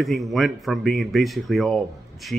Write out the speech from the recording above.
Everything went from being basically all